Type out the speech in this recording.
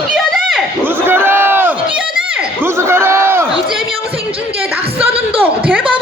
기현을 구속하라! 기현을 구속하라! 이재명 생중계 낙선운동 대법원.